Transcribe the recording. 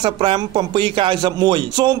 55 791សូម។